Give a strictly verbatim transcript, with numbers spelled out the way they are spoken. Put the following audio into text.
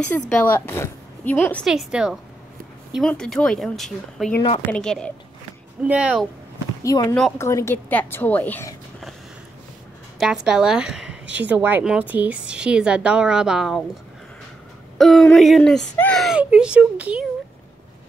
This is Bella. You won't stay still. You want the toy, don't you? But you're not gonna get it. No, you are not gonna get that toy. That's Bella. She's a white Maltese. She is adorable. Oh my goodness. You're so cute.